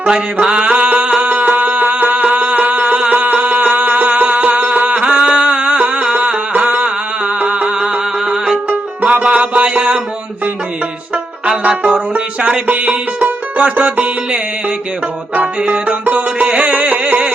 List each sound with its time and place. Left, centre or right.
0.0 s music: right
9.1 s a sound: right
11.1 s music: right